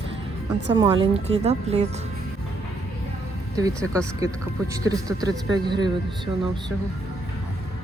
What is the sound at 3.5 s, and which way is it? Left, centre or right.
Speech, centre.